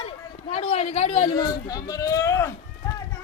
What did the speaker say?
गाडू आली, गाडू आली.